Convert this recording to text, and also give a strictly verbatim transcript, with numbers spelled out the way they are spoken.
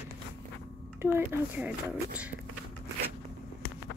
Do I? Okay, I don't.